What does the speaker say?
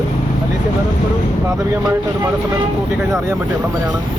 At least എന്നാലും ഒരു പ്രാഥമികമായിട്ട് ഒരു മഴ സമയത്ത് നോക്കിക്കഴിഞ്ഞാൽ അറിയാൻ പറ്റും എവിടം വരെയാണ്.